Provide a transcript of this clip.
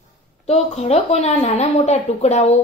તો ખડકોના નાના મોટા ટુકડાઓ.